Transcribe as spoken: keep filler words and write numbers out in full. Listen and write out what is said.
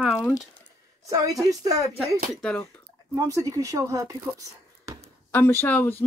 Pound. Sorry to disturb you. Pick that up. Mom said you can show her pickups. And Michelle was.